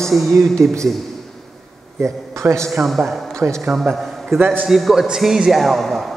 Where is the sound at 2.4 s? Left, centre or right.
Right.